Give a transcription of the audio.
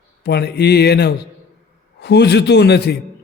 પણ એ એને સૂઝતું નથી.